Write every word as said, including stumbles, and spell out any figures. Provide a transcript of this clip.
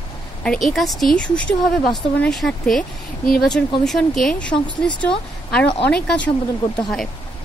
আর এ কাজটি সুষ্ঠুভাবে বাস্তবায়নের স্বার্থে নির্বাচন কমিশনকে সংশ্লিষ্ট আরও অনেক কাজ সম্পাদন করতে হয়।